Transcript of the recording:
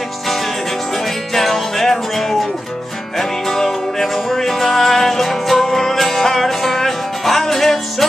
66, way down that road. Heavy load and a worried mind, looking for a woman that's hard to find. I've had some.